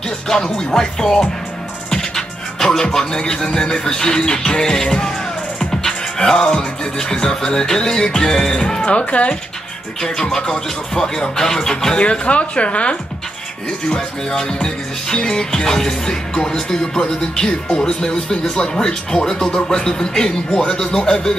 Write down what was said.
Discarding who we right for. Pull up on niggas and then they feel shitty again. I only did this cause I'm feeling illy again. Okay. It came from my culture, so fuck it, I'm coming for them. Your culture, huh? If you ask me, all you niggas is shitty again. I get sick, going to steal your brother, then give orders. Nail his fingers like Rich Porter, throw the rest of them in water. There's no evidence.